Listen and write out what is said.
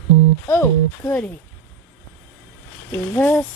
Oh, goody. Do this.